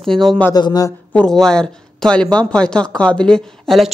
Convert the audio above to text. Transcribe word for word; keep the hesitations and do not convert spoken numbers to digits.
Olmadığını vurğulayır. Taliban paytaxt Kabili ələ